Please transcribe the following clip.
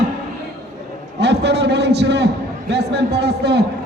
Of corner bowling ছিল, batsman পরাস্ত।